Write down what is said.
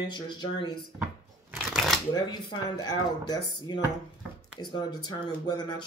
Adventurous journeys. Whatever you find out, that's, you know, it's going to determine whether or not